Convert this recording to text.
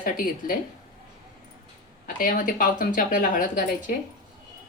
साठी घेतलंय. आता यामध्ये पाव चमचा आपल्याला हळद घालायची.